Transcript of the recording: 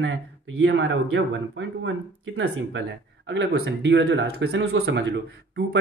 है। तो ये हमारा हो गया 1.1, कितना सिंपल है। अगला क्वेश्चन डी वाला जो लास्ट क्वेश्चन है उसको समझ लो। 2.